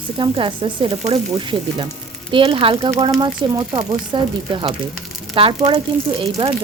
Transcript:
ক্যাপসিকামকে আস্তে আস্তে এর উপরে বসিয়ে দিলাম। তেল হালকা গরম আছে মতো অবস্থায় দিতে হবে। তারপরে কিন্তু এইবার।